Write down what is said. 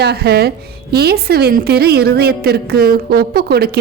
இயேசுவின் திரு இருதயத்திற்கு ஒப்பு கொடுக்கிறோம்.